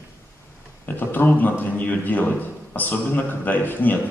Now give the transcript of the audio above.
Это трудно для нее делать, особенно когда их нет.